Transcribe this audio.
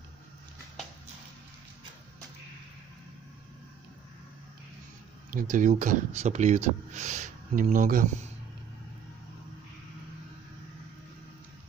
Эта вилка сопливит немного.